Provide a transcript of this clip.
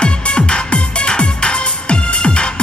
(no speech)